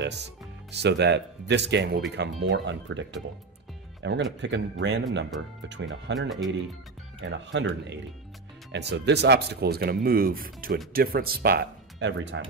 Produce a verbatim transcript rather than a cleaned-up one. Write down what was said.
This so that this game will become more unpredictable. And we're gonna pick a random number between a hundred eighty and a hundred eighty. And so this obstacle is gonna move to a different spot every time.